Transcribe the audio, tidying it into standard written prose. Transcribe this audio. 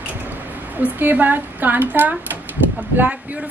उसके बाद कांथा, ब्लैक।